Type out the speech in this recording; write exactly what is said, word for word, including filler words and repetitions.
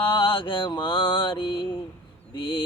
மாறி.